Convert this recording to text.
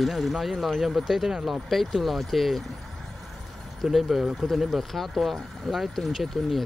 Nó nói là do bữa tết thế là lò bê tu lò chè tụi này bờ của tụi này bờ khá to lấy từng chơi tụi này.